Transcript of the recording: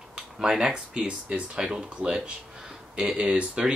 My next piece is titled Glitch. It is 30